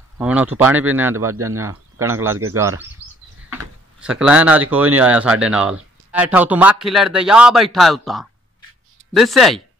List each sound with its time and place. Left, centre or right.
0.2 s speech: centre
1.3 s speech: right
1.6 s speech: centre
4.0 s speech: centre